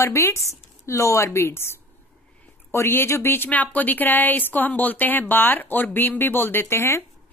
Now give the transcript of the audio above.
Beads, lower beads. और ये जो बीच में आपको दिख रहा है इसको हम बोलते हैं बार और बीम भी बोल देते हैं।